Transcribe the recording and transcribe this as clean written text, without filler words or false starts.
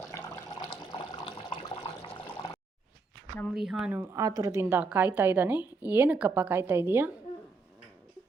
ನಮ್ಮ ವಿಹಾನು ಆತುರದಿಂದ ಕಾಯ್ತಾ ಇದ್ದಾನೆ. ಏನಕ್ಕಪ್ಪ ಕಾಯ್ತಾ ಇದೀಯಾ?